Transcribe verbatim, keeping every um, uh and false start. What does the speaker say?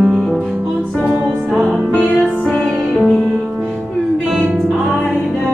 Und so san wir selig mit einem.